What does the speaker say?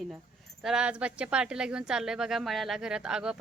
तर आज बच्चे पार्टीला घेऊन चाललोय बघा मळ्याला. घरात आगाऊ.